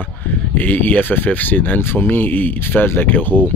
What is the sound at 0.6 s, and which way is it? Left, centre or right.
Speech, left.